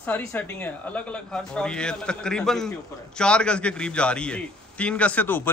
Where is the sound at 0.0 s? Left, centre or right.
Centre.